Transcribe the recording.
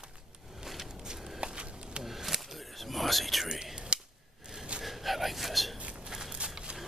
Look at this mossy tree. I like this.